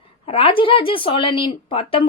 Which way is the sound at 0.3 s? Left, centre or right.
Centre.